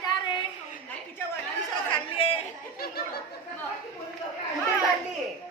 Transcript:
तिच्या वाढदिवसाला चालली आहे. कुठे चालली?